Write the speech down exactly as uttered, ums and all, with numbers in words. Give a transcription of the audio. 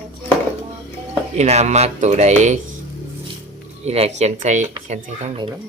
อีหลามักตัวใด อีหลาเขียนใส่เขียนใส่ทางไหนเนาะ